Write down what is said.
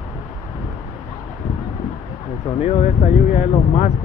El sonido de esta lluvia es lo más